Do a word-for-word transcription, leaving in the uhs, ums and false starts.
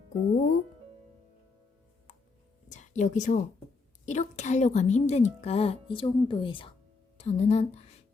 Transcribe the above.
고 자, 여기서 이렇게 하려고 하면 힘드니까 이 정도에서 저는 한